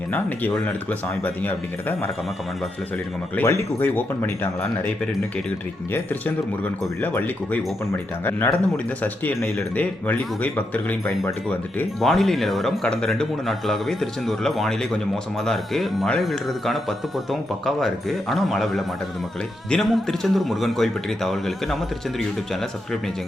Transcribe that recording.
இன்னைக்கு எவ்வளவு நேரத்துக்குள்ள சாமி பார்த்தீங்க அப்படிங்கிறத மறக்காம கமெண்ட் பாக்ஸ்ல சொல்லிருங்க மக்களே. வள்ளி குகை ஓபன் பண்ணிட்டாங்களான்னு நிறைய பேர் இன்னும் கேட்டுக்கிட்டு இருக்கீங்க. திருச்செந்தூர் முருகன் கோவில்ல வள்ளி குகை ஓபன் பண்ணிட்டாங்க. நடந்து முடிந்த சஷ்டி எண்ணெயிலிருந்தே வள்ளி குகை பக்தர்களின் பயன்பாட்டுக்கு வந்துட்டு. வானிலை நிலவரம் கடந்த 2-3 நாட்களாகவே திருச்செந்தூர்ல வானிலை கொஞ்சம் மோசமா தான் இருக்கு. மழை விழுறதுக்கான 10 பொருத்தமும் பக்காவா இருக்கு. ஆனா மழை விழ மாட்டேங்குது மக்களே. தினமும் திருச்செந்தூர் முருகன் கோயில் பற்றிய தகவல்களுக்கு நம்ம திருச்செந்தூர் யூடியூப் சேனலை சப்ஸ்கிரைப் பண்ணி.